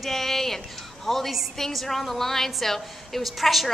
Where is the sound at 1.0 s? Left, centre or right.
Centre.